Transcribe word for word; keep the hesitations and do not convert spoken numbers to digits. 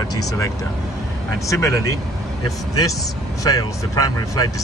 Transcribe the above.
T selector. And similarly, if this fails, the primary flight.